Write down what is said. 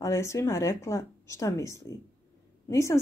Ali je svima rekla šta misli. Nisam.